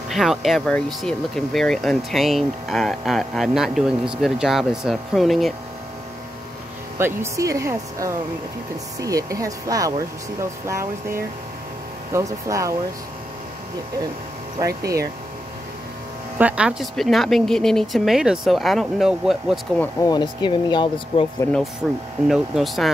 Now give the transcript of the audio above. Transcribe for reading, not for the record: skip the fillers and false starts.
However, you see it looking very untamed. I'm not doing as good a job as pruning it. But you see it has, if you can see it, it has flowers. You see those flowers there? Those are flowers right there. But I've just not been getting any tomatoes, so I don't know what's going on. It's giving me all this growth with no fruit, no sign.